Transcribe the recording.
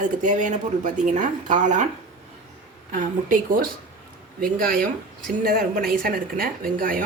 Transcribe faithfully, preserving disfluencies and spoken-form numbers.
அதுக்கு தேவையான பொருள் பார்த்திங்கன்னா காளான், முட்டைக்கோஸ், வெங்காயம், சின்னதாக ரொம்ப நைஸாக நறுக்கின வெங்காயம்.